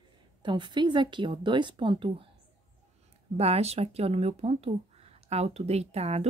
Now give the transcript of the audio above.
Então, fiz aqui, ó, 2 pontos baixo aqui, ó, no meu ponto alto deitado.